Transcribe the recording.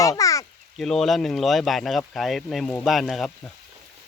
บาท กิโลละ100 บาทนะครับ ขายในหมู่บ้านนะครับ